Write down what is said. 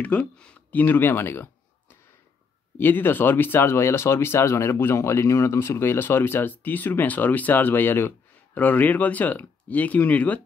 3 रुपियाँ भनेको। यदि त सर्भिस चार्ज भयो, यसलाई सर्भिस चार्ज भनेर बुझौँ। अहिले न्यूनतम शुल्क, यसलाई सर्भिस चार्ज 30 रुपियाँ सर्भिस चार्ज भइहाल्यो। र रेट कति छ? एक युनिटको।